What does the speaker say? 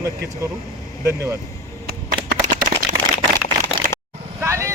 नक्कीच करू. धन्यवाद.